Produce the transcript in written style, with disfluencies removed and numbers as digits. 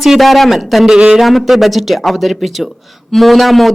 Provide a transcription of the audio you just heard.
സീതാരാമൻ തന്റെ ഏഴാമത്തെ ബജറ്റ് അവതരിപ്പിച്ചു. മൂന്നാം മോദി.